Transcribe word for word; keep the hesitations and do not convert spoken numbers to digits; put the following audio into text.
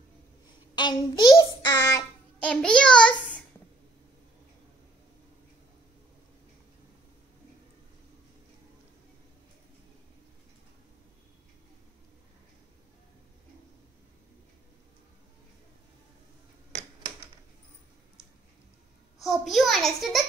And these are embryos. Hope you understood the